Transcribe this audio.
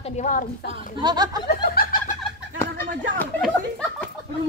Di warung sana. Karena rumah jauh sih.